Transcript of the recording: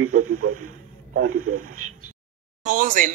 Everybody. Thank you very much. Knows a.